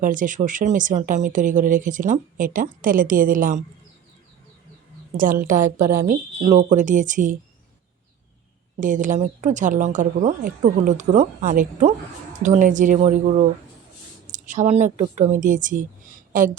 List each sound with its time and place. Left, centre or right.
0.0 s speech: right
5.1 s speech: right
5.8 s a woman's voice: centre
6.4 s speech: right
8.8 s speech: right